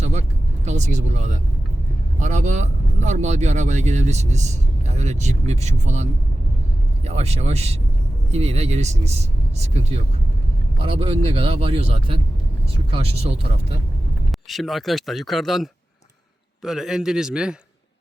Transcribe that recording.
Bak kalırsınız buralarda. Araba normal bir arabayla gelebilirsiniz. Yani öyle cip mip şu falan yavaş yavaş ine ine gelirsiniz. Sıkıntı yok. Araba önüne kadar varıyor zaten. Şu karşı sol tarafta. Şimdi arkadaşlar yukarıdan böyle indiniz mi?